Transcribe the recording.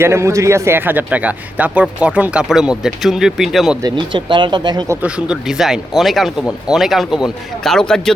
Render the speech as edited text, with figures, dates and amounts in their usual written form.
ডিজাইনের মজুরি আছে 1000 টাকা। তারপর কটন কাপড়ের মধ্যে চুনরি প্রিন্টের মধ্যে নিচের প্যানেলটা দেখেন কত সুন্দর ডিজাইন, অনেক আনকমন, অনেক আনকমন কারুকার্য।